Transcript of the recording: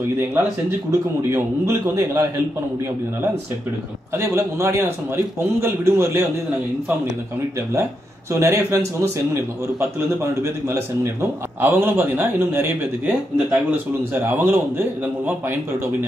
இது எங்களால் செஞ்சு கொடுக்க முடியும், உங்களுக்கு வந்து எங்களால் ஹெல்ப் பண்ண முடியும் அப்படின்றனால அந்த ஸ்டெப் எடுக்கிறோம். அதே போல் முன்னாடியே நான் சொன்ன மாதிரி பொங்கல் விடுமுறையிலே வந்து இதை நாங்கள் இன்ஃபார்ம் பண்ணியிருந்தோம் கம்யூனிட்டி டேப்ல. ஸோ நிறைய ஃப்ரெண்ட்ஸ் வந்து சென்ட் பண்ணியிருந்தோம். ஒரு 10லேருந்து 12 பேருக்கு மேலே சென்ட் பண்ணியிருந்தோம். அவங்களும் பார்த்தீங்கன்னா இன்னும் நிறைய பேருக்கு இந்த தகவலை சொல்லுங்க சார், அவங்களும் வந்து இதன் மூலமாக பயன்பெறட்டும் அப்படின்னு.